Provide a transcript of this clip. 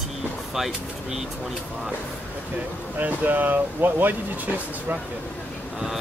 Fight 325. Okay. And why did you choose this racket?